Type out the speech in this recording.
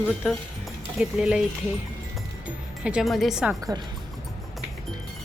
अमृत घेतलेलं आहे इथे. ह्याच्यामध्ये साखर.